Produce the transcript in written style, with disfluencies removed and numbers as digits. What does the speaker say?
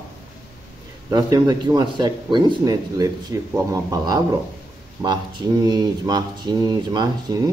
Nós temos aqui uma sequência, né, de letras que formam uma palavra, ó. Martins, Martins, Martins.